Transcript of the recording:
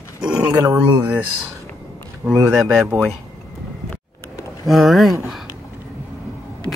I'm gonna remove this. Remove that bad boy. Alright.